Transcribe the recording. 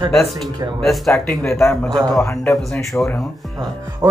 Best acting रहता है, मुझे तो 100% श्योर हूँ। हाँ। और।